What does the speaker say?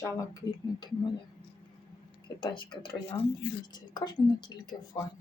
Почала квітнути моя китайська троянда. Дивіться, яка ж вона тільки файна.